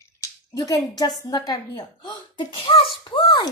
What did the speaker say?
You can just knock out here. The cash prize!